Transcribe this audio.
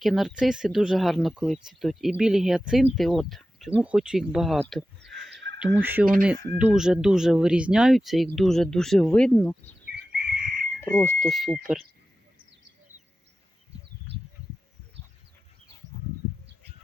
Нарциси дуже гарно коли цвітуть. І білі гіацинти, от, чому хочу їх багато. Тому що вони дуже-дуже вирізняються, їх дуже-дуже видно. Просто супер.